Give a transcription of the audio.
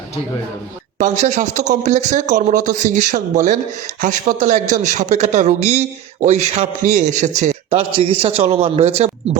ঠিক হয়ে যাবে। পাংশা স্বাস্থ্য কমপ্লেক্সে কর্মরত চিকিৎসক বলেন, হাসপাতালে একজন সাপে কাটা রোগী ওই সাপ নিয়ে এসেছে, তার চিকিৎসা চলমান রয়েছে।